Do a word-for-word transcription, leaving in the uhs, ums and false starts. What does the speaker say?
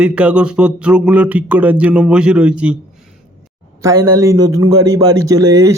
কাগজপত্রগুলো ঠিক করার জন্য বসে রয়েছি। ফাইনালি নতুন গাড়ি বাড়ি চলে।